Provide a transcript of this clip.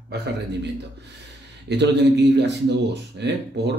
Baja el rendimiento. Esto lo tenés que ir haciendo vos, por